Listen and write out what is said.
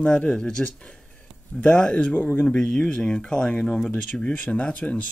That is. It just, that is what we're going to be using and calling a normal distribution. That's what